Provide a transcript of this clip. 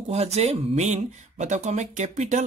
କୁହାଯାଏ ମିନ୍ ବା ତାକୁ ଆମେ କ୍ୟାପିଟାଲ।